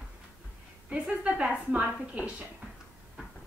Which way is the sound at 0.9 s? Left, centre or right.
Centre.